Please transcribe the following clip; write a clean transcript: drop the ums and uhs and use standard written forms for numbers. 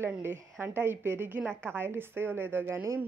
అండి. అంటే అవి పెరిగి నాకు కాయలు ఇస్తాయో లేదో కానీ.